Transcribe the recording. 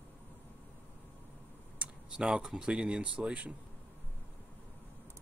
It's now completing the installation.